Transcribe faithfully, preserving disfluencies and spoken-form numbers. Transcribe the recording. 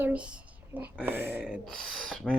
Yemiş şimdi. Evet.